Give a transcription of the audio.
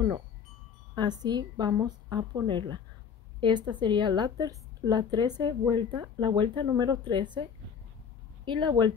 1. Así vamos a ponerla. Esta sería la 13 vuelta, la vuelta número 13 y la vuelta.